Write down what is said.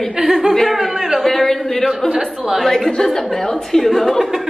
Very, very little. Very little. Just a line. Like just a belt, you know?